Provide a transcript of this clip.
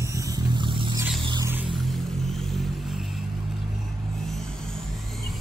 (no speech)